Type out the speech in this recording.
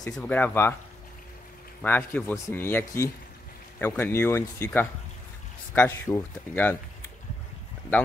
Sei se eu vou gravar, mas acho que eu vou sim. E aqui é o canil onde fica os cachorros, tá ligado? Dá um